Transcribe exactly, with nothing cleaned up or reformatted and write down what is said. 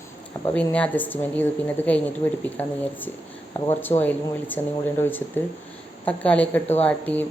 അപ്പോൾ പിന്നെ അഡ്ജസ്റ്റ്മെൻറ്റ് ചെയ്തു. പിന്നെ അത് കഴിഞ്ഞിട്ട് പിടിപ്പിക്കാമെന്ന് വിചാരിച്ച്. അപ്പോൾ കുറച്ച് ഓയിലും വെളിച്ചെണ്ണയും കൂടി ഒഴിച്ചിട്ട് തക്കാളിയൊക്കെ ഇട്ട് വാട്ടി.